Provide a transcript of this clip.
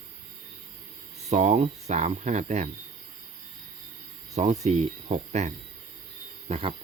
2 3 5 แต้ม 2 4 6 แต้ม นะครับ